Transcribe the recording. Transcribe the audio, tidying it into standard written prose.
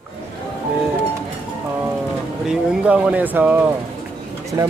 네, 우리 은광원에서 지난.